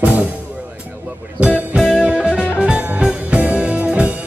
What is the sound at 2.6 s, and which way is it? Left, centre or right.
Music, right.